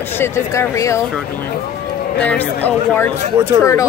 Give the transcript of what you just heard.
Shit just got real. There's a war turtle.